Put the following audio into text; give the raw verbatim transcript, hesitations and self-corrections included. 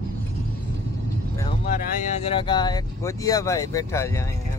અમારે અહીંયા જરાક આ એક ગોતિયાભાઈ બેઠા છે અહીંયા.